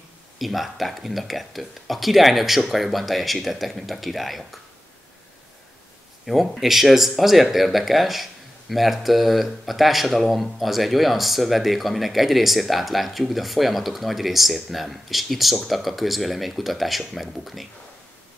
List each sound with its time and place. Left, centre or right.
0.4 s speech: centre
6.2 s speech: centre